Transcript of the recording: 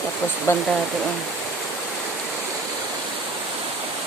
Tapos banda doon.